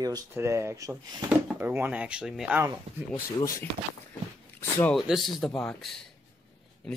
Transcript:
Videos today, actually. Or one, actually. I don't know. We'll see, we'll see. So, this is the box. And